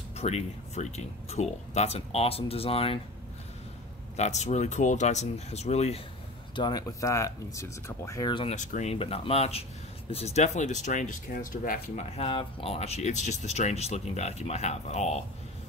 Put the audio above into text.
Pretty freaking cool. That's an awesome design. That's really cool. Dyson has really done it with that. You can see there's a couple hairs on the screen, but not much. This is definitely the strangest canister vacuum I have. Well, actually, it's just the strangest looking vacuum I have at all.